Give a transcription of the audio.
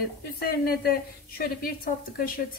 Üzerine de şöyle bir tatlı kaşığı